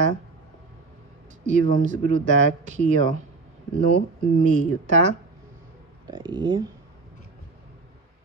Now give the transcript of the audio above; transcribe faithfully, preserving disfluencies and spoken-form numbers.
E vamos grudar aqui, ó, no meio, tá? Aí.